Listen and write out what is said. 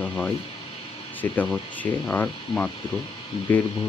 হয়, সেটা হচ্ছে আর মাত্র 1.5 ভরি।